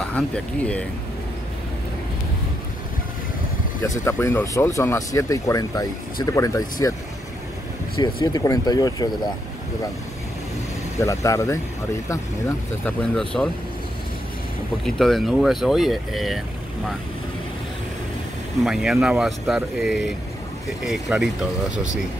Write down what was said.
Relajante aquí. Ya se está poniendo el sol, son las 7:47. Sí, es 7:48 de la tarde. Ahorita, mira, se está poniendo el sol. Un poquito de nubes hoy. Mañana va a estar clarito, eso sí.